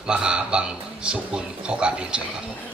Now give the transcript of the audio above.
มหาบังสุกุลขอกราบเรียนเชิญครับผม